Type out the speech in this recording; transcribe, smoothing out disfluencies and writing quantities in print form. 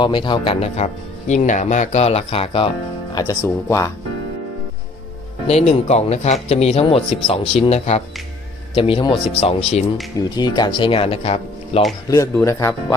ไม่เท่ากันนะครับ ยิ่งหนามากก็ราคาก็อาจจะสูงกว่า ใน 1 กล่องนะครับจะมีทั้งหมด 12 ชิ้นนะครับ จะมีทั้งหมด 12 ชิ้นอยู่ที่การใช้งานนะครับ ลองเลือกดูนะครับว่า